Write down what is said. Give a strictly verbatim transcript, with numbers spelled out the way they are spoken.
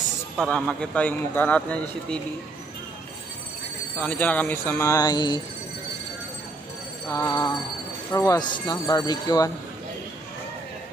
Para makita yung mukha natin ng C C T V. So, andito na kami sa may uh, where was, no? Barbecue.